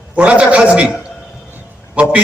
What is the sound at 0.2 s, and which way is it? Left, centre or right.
Speech, centre.